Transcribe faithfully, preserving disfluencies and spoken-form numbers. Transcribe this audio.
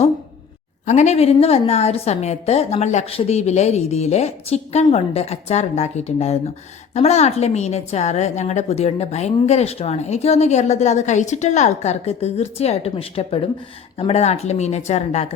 അങ്ങനെ വിരുന്ന് വന്ന ആ ഒരു സമയത്ത് നമ്മൾ ലക്ഷദ്വീപിലെ രീതിയിൽ ചിക്കൻ കൊണ്ട് അച്ചാർ ഉണ്ടാക്കിയിട്ടുണ്ടായിരുന്നു. നമ്മുടെ നാട്ടിലെ മീനച്ചാറ് ഞങ്ങളുടെ പുതിയോടിന് ഭയങ്കര ഇഷ്ടമാണ്. എനിക്ക് തോന്നുന്നു കേരളത്തിൽ അത് കഴിച്ചിട്ടുള്ള ആൾക്കാർക്ക് തീർച്ചയായിട്ടും ഇഷ്ടപ്പെടും നമ്മുടെ നാട്ടിലെ മീനച്ചാർ ഉണ്ടാക്കുന്ന.